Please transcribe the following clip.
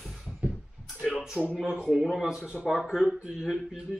Eller 200 kroner, man skal så bare købe de helt billige.